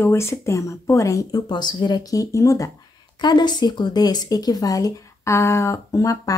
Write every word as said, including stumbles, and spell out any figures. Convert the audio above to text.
Esse tema, porém eu posso vir aqui e mudar. Cada círculo desse equivale a uma